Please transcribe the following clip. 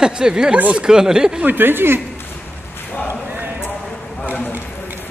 Você viu ele moscando ali? Não entendi.